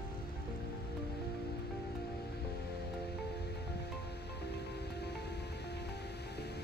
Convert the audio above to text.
(no speech)